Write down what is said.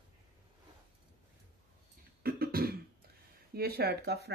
ये शर्ट का।